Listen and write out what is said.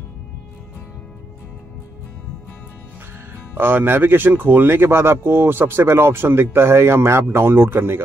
Navigation खोलने के बाद आपको सबसे पहला ऑप्शन दिखता है या मैप डाउनलोड करने का।